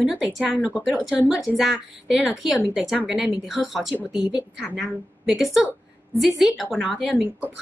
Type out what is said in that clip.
Nước tẩy trang nó có cái độ trơn mướt trên da, thế nên là khi mà mình tẩy trang cái này mình thì hơi khó chịu một tí về cái khả năng, về cái sự rít rít đó của nó, thế là mình cũng.